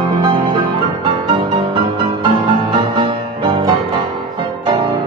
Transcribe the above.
(no speech)